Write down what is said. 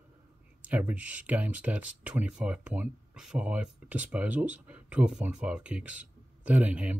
Average game stats, 25.5 disposals, 12.5 kicks, 13 handballs.